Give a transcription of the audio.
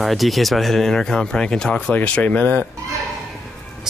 All right, DK's about to hit an intercom prank and talk for like a straight minute.